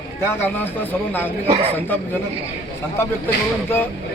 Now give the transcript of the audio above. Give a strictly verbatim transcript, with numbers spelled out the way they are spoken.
त्या कारणास्तव सर्व नागरिकांना संतापजनक संताप व्यक्त करून इथं.